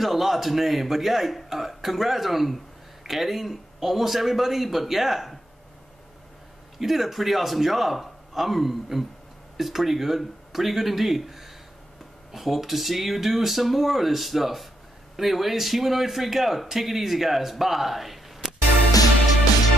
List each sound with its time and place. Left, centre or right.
0.0 s a man's voice: centre
6.8 s a man's voice: centre